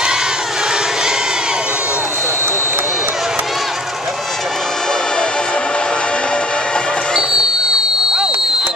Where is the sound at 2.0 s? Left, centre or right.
Right.